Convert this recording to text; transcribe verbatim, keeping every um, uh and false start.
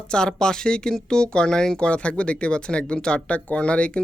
চারপাশেই কিন্তু কর্নারিং করা থাকবে। দেখতে পাচ্ছেন একদম চারটা কর্নারে কিন্তু।